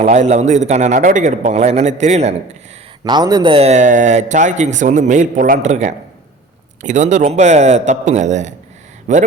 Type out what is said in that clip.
இல்லை வந்து இதுக்கான நடவடிக்கை எடுப்பாங்களா என்னென்னு தெரியல எனக்கு. நான் வந்து இந்த சாய் கிங்ஸ் வந்து மெயில் போடலான்ட்டு இருக்கேன். இது வந்து ரொம்ப தப்புங்க. அது வெறும்.